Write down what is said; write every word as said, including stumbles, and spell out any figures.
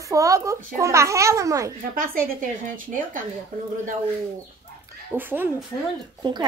Fogo com barrela, mãe? Já passei detergente nele, Camila, pra não grudar o... O fundo? O fundo. Com